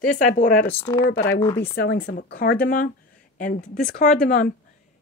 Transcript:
This I bought at a store, but I will be selling some cardamom. And this cardamom